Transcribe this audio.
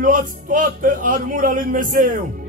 Luați toată armura lui Dumnezeu.